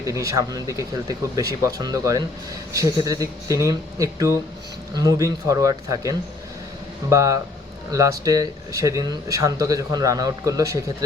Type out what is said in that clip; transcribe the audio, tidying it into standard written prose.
তিনি সামনের দিকে খেলতে খুব বেশি পছন্দ করেন। সেক্ষেত্রে তিনি একটু মুভিং ফরওয়ার্ড থাকেন, বা লাস্টে সেদিন শান্তকে যখন রান আউট করলো সেক্ষেত্রে।